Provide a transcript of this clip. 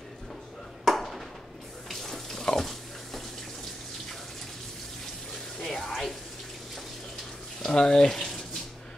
Oh. Say aye. Aye.